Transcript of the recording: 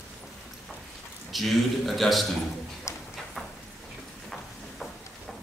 Jude Augustine.